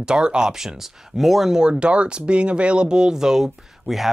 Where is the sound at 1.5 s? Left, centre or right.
Right.